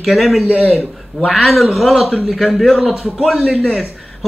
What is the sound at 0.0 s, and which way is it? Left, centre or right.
A man's voice, centre.